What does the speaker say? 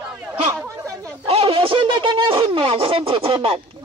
好，哎，我现在刚刚是暖身，姐姐们。